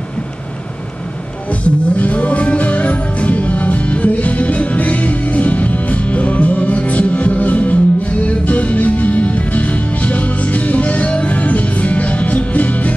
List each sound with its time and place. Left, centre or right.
1.5 s music: left